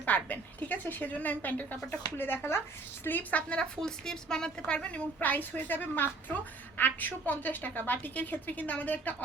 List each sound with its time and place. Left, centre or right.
0.0 s a woman's voice: left
2.1 s speech: left
3.0 s a woman's voice: left
3.6 s a woman's voice: centre
5.2 s a woman's voice: left